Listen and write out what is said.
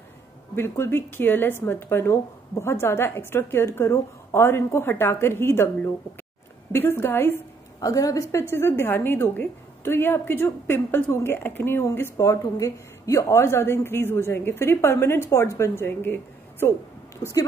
बिल्कुल भी केयरलेस मत बनो, बहुत ज़्यादा एक्स्ट्रा केयर करो और इनको हटाकर ही दम लो। Because guys, अगर आप इस पर अच्छे से ध्यान नहीं दोगे तो ये आपके जो पिंपल्स होंगे, एक्ने होंगे, स्पॉट होंगे, ये और ज़्यादा इंक्रीज हो जाएंगे, फिर ये परमानेंट स्पॉट्स बन जाएंगे। सो उसके